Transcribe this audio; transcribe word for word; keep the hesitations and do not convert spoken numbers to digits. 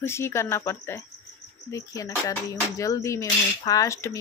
खुशी करना पड़ता है। देखिए ना, कर रही हूँ, जल्दी में हूँ, फास्ट में।